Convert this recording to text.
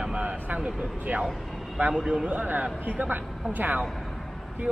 Mà sang được độ chéo. Và một điều nữa là khi các bạn phong trào, khi